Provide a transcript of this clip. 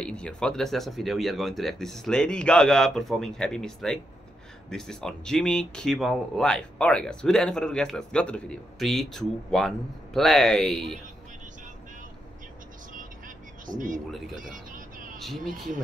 In here for today's video, we are going to react. This is Lady Gaga performing Happy Mistake. This is on Jimmy Kimmel Live. Alright guys, without any further ado guys, let's go to the video. 3, 2, 1, play. Ooh, Lady Gaga. Jimmy Kimmel.